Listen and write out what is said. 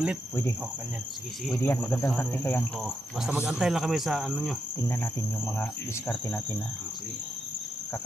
Pwede. Oh, ganyan. Sige, sige. Pwede yan. Magandang taktika yan. Oo. Basta mag-antay lang kami sa ano nyo. Tingnan natin yung mga diskarte natin na Sige.